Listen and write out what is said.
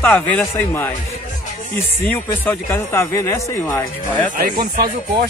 Tá vendo essa imagem. E sim, o pessoal de casa tá vendo essa imagem, correto? Aí quando faz o corte,